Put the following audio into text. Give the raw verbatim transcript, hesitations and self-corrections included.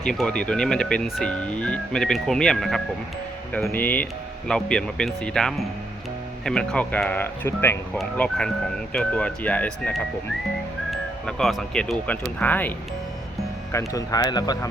จริงปกติตัวนี้มันจะเป็นสีมันจะเป็นโครเมียมนะครับผม แต่ตัวนี้เราเปลี่ยนมาเป็นสีดำ ให้มันเข้ากับชุดแต่งของรอบคันของเจ้าตัว จี อาร์ เอส นะครับผม แล้วก็สังเกตดูกันชนท้าย กันชนท้ายแล้วก็ทำ